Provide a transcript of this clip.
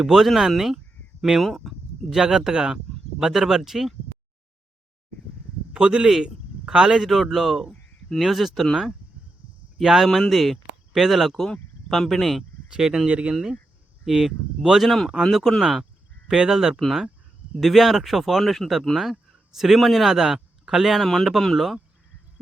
భోజనాన్ని మేము జాగ్రత్తగా భద్రపరిచి పొదిలి కాలేజ్ రోడ్లో నివసిస్తున్న 50 మంది పేదలకు పంపిణీ చేయడం జరిగింది. ఈ భోజనం అందుకున్న పేదల తరపున దివ్యాంగ రక్ష ఫౌండేషన్ తరపున శ్రీ మంజునాథ కళ్యాణ మండపంలో.